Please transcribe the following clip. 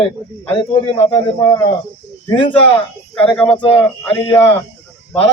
आणि तो बी माता निर्मला दिदींचा कार्यक्रमाचं आणि या.